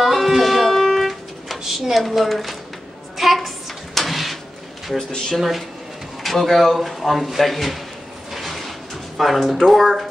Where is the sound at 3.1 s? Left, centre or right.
Centre.